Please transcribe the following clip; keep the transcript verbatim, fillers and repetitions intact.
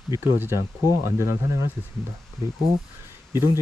미끄러지지 않고 안전한 산행을 할 수 있습니다. 그리고 이동